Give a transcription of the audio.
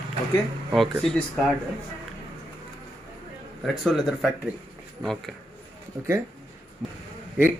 Okay. Okay. See this card, Rexo Leather Factory. Okay. Okay. 8.